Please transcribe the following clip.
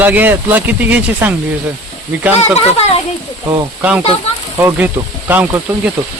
तुला किती घ्यायची सांग सर, मी काम करतो. 10-12 घ्यायचे. हो, काम करतो. हो, घेतो, काम करतो आणि घेतो.